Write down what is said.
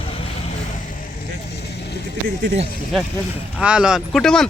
आलो आलो. कुठे पण?